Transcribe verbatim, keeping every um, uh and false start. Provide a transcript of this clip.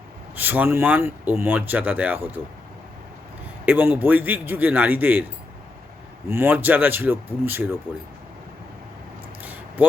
সম্মান ও মর্যাদা দেওয়া হতো এবং বৈদিক যুগে নারীদের মর্যাদা ছিল পুরুষের ওপরে।